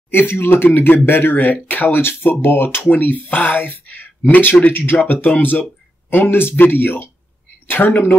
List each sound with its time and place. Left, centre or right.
0.1 s speech: left
0.7 s speech: left
2.8 s speech: left